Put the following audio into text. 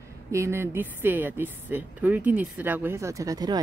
얘는 니스예요. 니스. 돌기니스라고 해서 제가 데려왔.